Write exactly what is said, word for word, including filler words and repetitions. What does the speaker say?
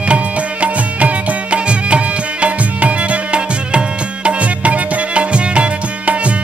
(no speech)